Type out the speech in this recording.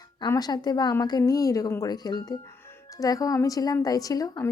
আমার সাথে বা আমাকে নিয়ে এরকম করে খেলতে। তো দেখো আমি ছিলাম তাই ছিল, আমি।